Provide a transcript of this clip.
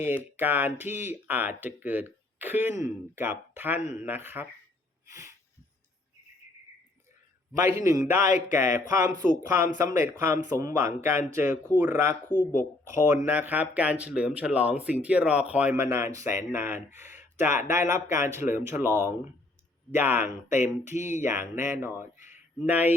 ตุการณ์ที่อาจจะเกิดขึ้นกับท่านนะครับ ใบที่หนึ่งได้แก่ความสุขความสำเร็จความสมหวังการเจอคู่รักคู่บุคคลนะครับ การเฉลิมฉลองสิ่งที่รอคอยมานานแสนนาน จะได้รับการเฉลิมฉลอง อย่างเต็มที่อย่างแน่นอน ใน